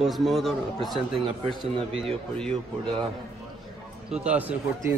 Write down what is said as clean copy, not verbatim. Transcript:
Motor presenting a personal video for you for the 2014.